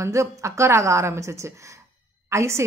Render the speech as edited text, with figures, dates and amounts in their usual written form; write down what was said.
வந்து அக்கர் ஆக ஆரம்பிச்சிச்சு. ஐஸ்.